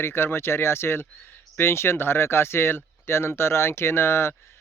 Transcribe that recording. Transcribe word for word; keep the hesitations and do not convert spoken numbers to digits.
कर्मचारी असेल, पेन्शनधारक असेल, त्यानंतर आणखीन.